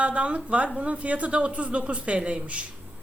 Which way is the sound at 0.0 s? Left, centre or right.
Right.